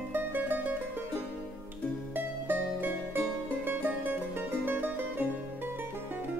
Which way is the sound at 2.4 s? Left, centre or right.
Right.